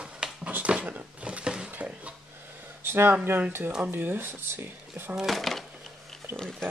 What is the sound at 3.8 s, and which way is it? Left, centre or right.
Speech, right.